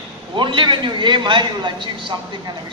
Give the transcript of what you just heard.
Only when you aim high, you will achieve something, and I wish.